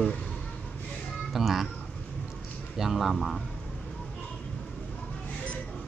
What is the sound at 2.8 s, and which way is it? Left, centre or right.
Speech, centre.